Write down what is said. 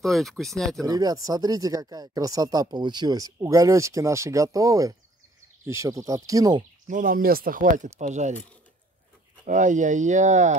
Готовить вкуснятину. Ребят, смотрите, какая красота получилась. Уголечки наши готовы. Еще тут откинул, но нам места хватит пожарить. Ай-яй-яй.